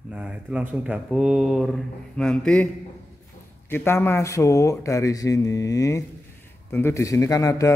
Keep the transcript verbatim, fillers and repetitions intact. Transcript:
Nah, itu langsung dapur. Nanti kita masuk dari sini. Tentu di sini kan ada.